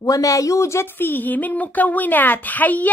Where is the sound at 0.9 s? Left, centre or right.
Left.